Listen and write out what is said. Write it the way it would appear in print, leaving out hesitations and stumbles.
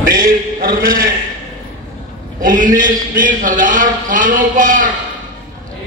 देश भर में 19-20 हजार स्थानों पर।